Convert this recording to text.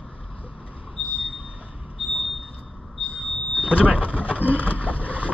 Hajime.